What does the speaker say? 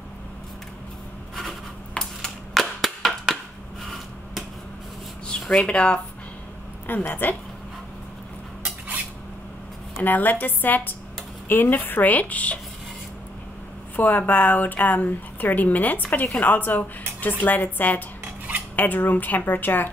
Scrape it off, and that's it. And I let this set in the fridge for about 30 minutes, but you can also just let it set at room temperature.